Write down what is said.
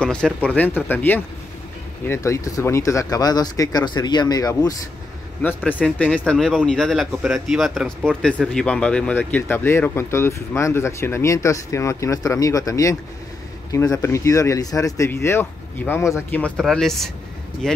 Conocer por dentro también. Miren toditos estos bonitos acabados. Qué carrocería Megabús nos presenta en esta nueva unidad de la cooperativa Transportes de Riobamba. Vemos aquí el tablero con todos sus mandos, accionamientos. Tenemos aquí nuestro amigo también, quien nos ha permitido realizar este video. Y vamos aquí a mostrarles ya.